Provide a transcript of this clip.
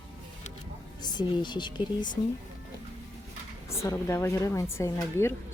Свічечки різні. 49 гривень цей набір.